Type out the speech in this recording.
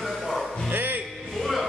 Hey!